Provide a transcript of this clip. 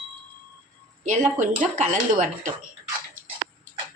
எல்லாம் கொஞ்சம் கலந்து வரட்டும்.